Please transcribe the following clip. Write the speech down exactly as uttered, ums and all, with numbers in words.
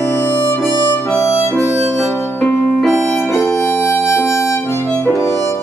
(no speech)